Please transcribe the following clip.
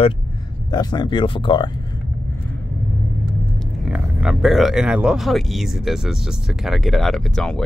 Definitely a beautiful car. Yeah, and I love how easy this is just to kind of get it out of its own way.